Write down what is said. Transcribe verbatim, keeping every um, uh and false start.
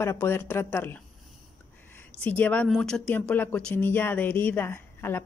Para poder tratarlo. Si lleva mucho tiempo la cochinilla adherida a la